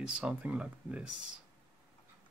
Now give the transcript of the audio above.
Something like this.